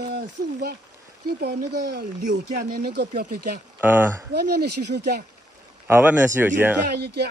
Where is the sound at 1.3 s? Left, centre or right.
Right.